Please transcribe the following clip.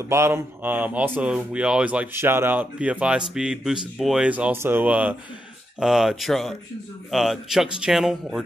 The bottom. Also, we always like to shout out PFI Speed, Boosted Boys, also Chuck's channel or